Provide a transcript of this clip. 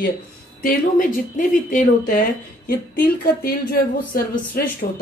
है। तेलों में जितने भी तेल होते हैं, ये तिल का तेल जो है वो सर्वश्रेष्ठ होता है।